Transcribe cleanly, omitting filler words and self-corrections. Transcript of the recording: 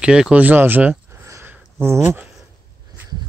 Koźlarze. O.